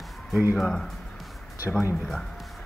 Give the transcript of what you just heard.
여기가 제 방입니다.